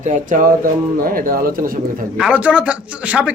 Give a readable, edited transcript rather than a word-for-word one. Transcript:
এটা চাওয়া দাম না, এটা আলোচনা সাপেক্ষে থাকবে। আলোচনা সাপেক্ষে।